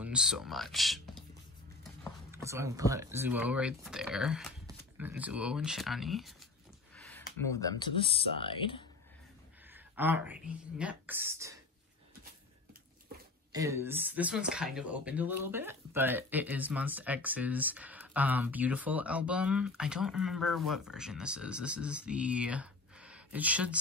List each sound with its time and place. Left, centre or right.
0.0 s speech: centre
2.3 s speech: centre
7.0 s a sound: centre
7.8 s speech: centre
9.7 s speech: centre
13.5 s speech: centre